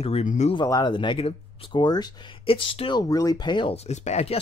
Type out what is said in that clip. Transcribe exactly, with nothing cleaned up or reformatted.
To remove a lot of the negative scores, it still really pales. It's bad. Yes.